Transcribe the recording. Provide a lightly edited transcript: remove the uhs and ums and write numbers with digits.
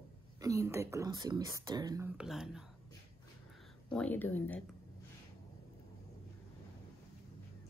Hinihintay ko lang si Mr. Nung plano. What are you doing, Dad?